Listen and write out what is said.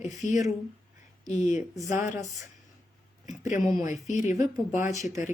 Ефіру. І зараз в прямому ефірі ви побачите.